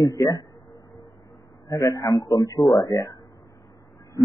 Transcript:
เสีย แล้วก็ทำความชั่วเสีย